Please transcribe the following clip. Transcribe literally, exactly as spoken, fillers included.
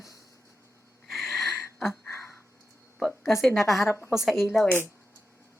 Ah, kasi nakaharap ako sa ilaw eh.